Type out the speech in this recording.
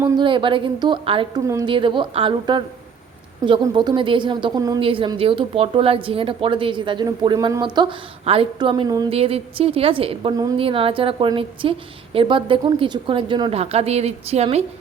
বন্ধুরা, এবারে কিন্তু আরেকটু নুন দিয়ে দেবো। আলুটার যখন প্রথমে দিয়েছিলাম তখন নুন দিয়েছিলাম, যেহেতু পটল আর ঝিঙেটা পরে দিয়েছি তার জন্য পরিমাণ মতো আরেকটু আমি নুন দিয়ে দিচ্ছি, ঠিক আছে। এরপর নুন দিয়ে নাড়াচাড়া করে নিচ্ছি। এরপর দেখুন কিছুক্ষণের জন্য ঢাকা দিয়ে দিচ্ছি আমি।